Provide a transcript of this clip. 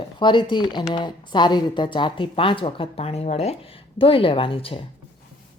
ફરીથી એને સારી રીતે 4થી 5 વખત પાણી વડે ધોઈ લેવાની છે.